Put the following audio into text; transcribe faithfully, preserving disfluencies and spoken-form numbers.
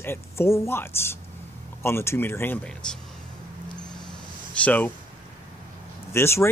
At four watts on the two meter ham bands. So this radio.